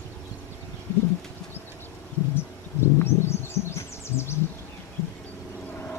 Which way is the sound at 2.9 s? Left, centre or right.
Left.